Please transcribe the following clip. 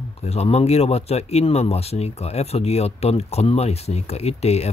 그래서 암만 길어봤자 in만 왔으니까, after 뒤에 어떤 것만 있으니까 이때의.